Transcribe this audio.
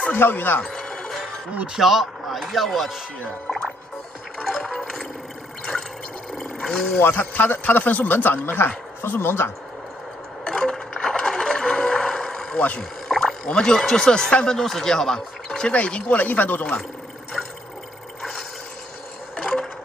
4条鱼呢，5条！哎呀，我去！哇，他的分数猛涨，你们看，分数猛涨。我去，我们就设3分钟时间，好吧？现在已经过了1分多钟了。